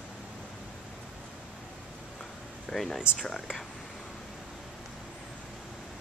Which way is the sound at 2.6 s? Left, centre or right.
Centre.